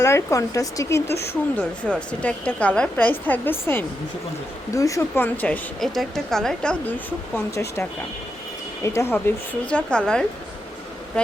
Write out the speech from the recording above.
Colour কন্ট্রাস্টটি কিন্তু সুন্দর viewers. এটা একটা কালার, প্রাইস থাকবে সেম 250। 250। এটা একটা কালার, এটাও 250 টাকা। এটা হবে সোজা কালার।